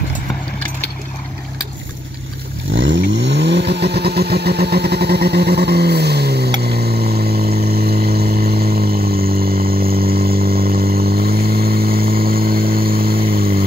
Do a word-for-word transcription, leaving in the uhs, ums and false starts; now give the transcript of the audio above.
(no speech)